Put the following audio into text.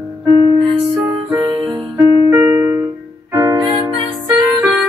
La souris ne pas se.